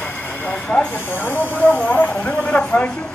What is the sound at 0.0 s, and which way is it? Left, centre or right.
Train, left.